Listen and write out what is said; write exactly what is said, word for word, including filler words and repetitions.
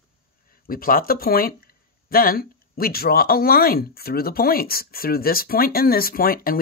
We plot the point, then we draw a line through the points, through this point and this point, and we